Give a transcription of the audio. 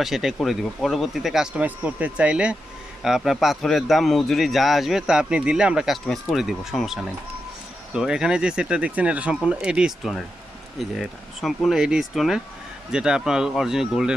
সেটাই করে দিব। পরবর্তীতে কাস্টমাইজ করতে চাইলে আপনার পাথরের দাম, মজুরি যা আসবে তা আপনি দিলে আমরা কাস্টমাইজ করে দিব, সমস্যা নেই। তো এখানে যে সেটটা দেখছেন এটা সম্পূর্ণ এডি স্টোনের, এই যে এটা সম্পূর্ণ এডি স্টোনের, যেটা আপনার অরিজিনাল গোল্ডের।